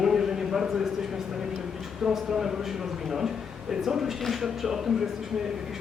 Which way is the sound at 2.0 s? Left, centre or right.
Centre.